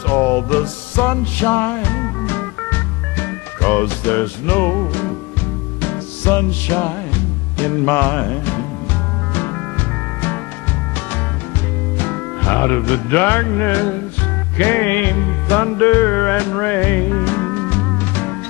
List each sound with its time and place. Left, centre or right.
0.0 s music: left
12.0 s music: left